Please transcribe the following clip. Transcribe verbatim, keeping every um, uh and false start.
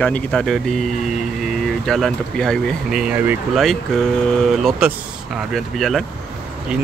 Sekarang ni kita ada di jalan tepi highway. Ni highway Kulai ke Lotus. Ha, durian tepi jalan. Ini.